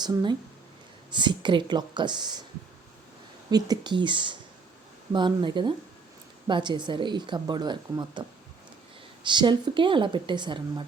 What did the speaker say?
ఉన్నాయి. Secret lockers with keys బాగున్నాయి కదా, బాగా చేశారు ఈ కబ్బోర్డ్ వర్క్ మొత్తం. షెల్ఫ్కే అలా పెట్టేశారనమాట.